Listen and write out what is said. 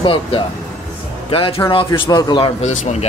Smoke though. Got to turn off your smoke alarm for this one,